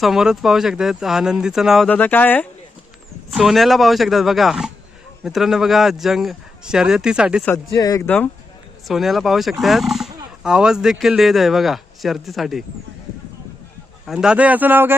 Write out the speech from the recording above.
समोरच पाहू शकतात. हा नंदीचं नाव दादा काय आहे? सोन्याला पाहू शकतात. बघा मित्रांनो, बघा, जंग शर्यतीसाठी सज्ज आहे एकदम. सोन्याला पाहू शकतात, आवाज देखील देत आहे बघा शर्यतीसाठी. आणि दादा, याचं नाव काय?